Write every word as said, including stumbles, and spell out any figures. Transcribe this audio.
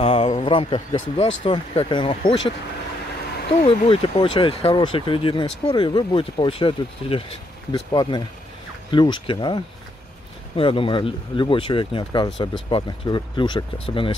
В рамках государства, как оно хочет, то вы будете получать хорошие кредитные score ы, и вы будете получать вот эти бесплатные плюшки, да? Ну, я думаю, любой человек не откажется от бесплатных плюшек, особенно.